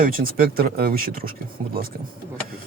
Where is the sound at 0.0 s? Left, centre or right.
Right.